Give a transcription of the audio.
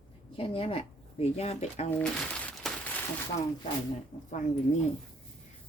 แค่นี้แหละ เดี๋ยวย่าไปเอา ฟางใส่หน่อยเอาฟางอยู่นี่